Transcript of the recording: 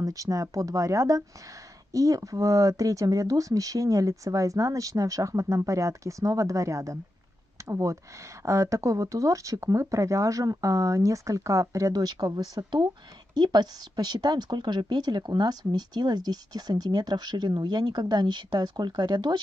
Изнаночная по 2 ряда. И в третьем ряду смещение лицевая изнаночная в шахматном порядке, снова 2 ряда. Вот. Такой вот узорчик мы провяжем несколько рядочков в высоту и посчитаем, сколько же петелек у нас вместилось 10 сантиметров в ширину. Я никогда не считаю, сколько рядочков.